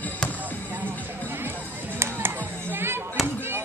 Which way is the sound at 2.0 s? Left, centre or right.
Right.